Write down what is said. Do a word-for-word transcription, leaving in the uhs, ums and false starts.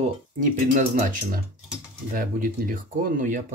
не предназначено. Да, будет нелегко, но я